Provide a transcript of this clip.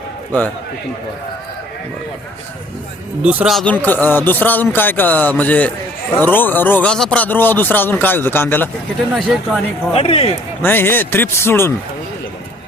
बर. तिथून फवारलं. दुसरं अजून काय म्हणजे रोगाचा प्रादुर्भाव दुसरा अजून काय होतं कांद्याला? कीटकनाशक, टॉनिक. नाही, हे थ्रिप्स सोडून.